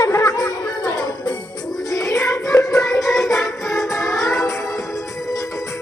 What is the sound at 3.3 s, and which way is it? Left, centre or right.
Music, centre.